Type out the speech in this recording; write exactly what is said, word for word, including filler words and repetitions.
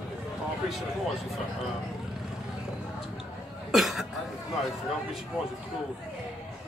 I'll be surprised if that. Um, no, I'll be surprised if Claude.